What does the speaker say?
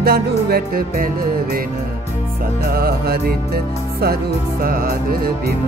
දඬු වැට පැලවෙන සදා හරිත සරුසාර බිම.